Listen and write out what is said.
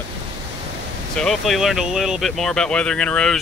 So hopefully you learned a little bit more about weathering and erosion.